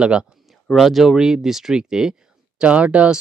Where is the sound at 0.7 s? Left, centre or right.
Centre.